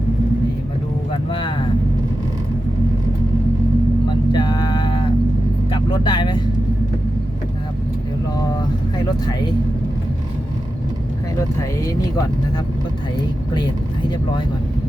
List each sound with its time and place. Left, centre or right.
1.3 s vehicle: left
4.3 s a sound: centre
5.7 s vehicle: left
9.0 s music: centre